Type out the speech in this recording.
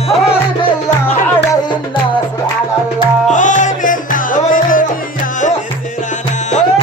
بالله علي الناس سبحان الله. بالله.